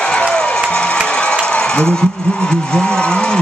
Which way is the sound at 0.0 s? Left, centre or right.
Left.